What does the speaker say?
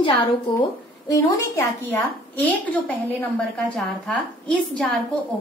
जारों को इन्होंने क्या किया, एक जो पहले नंबर का जार था इस जार को।